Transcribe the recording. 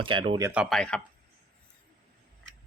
แกะดูเหรียญต่อไปครับ